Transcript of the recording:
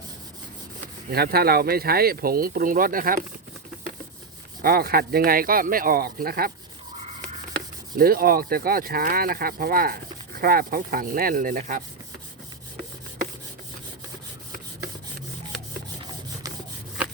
นะครับ ถ้าเราไม่ใช้ผงปรุงรสนะครับ ก็ขัดยังไงก็ไม่ออกนะครับ หรือออกแต่ก็ช้านะครับ เพราะว่าคราบเขาฝังแน่นเลยนะครับ